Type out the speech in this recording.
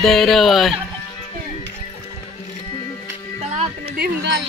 दे रहा है।